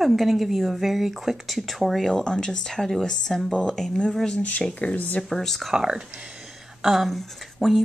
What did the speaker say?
I'm going to give you a very quick tutorial on just how to assemble a Movers and Shakers Zipperz card. When you